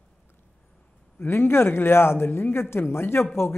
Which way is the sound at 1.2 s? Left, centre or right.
Left.